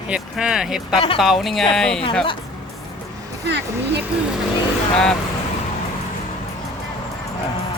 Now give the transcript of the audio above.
เห็ดห้าเห็ดตับเต่านี่ไงครับ ห้าก็มีเห็ดพึ่ง ครับ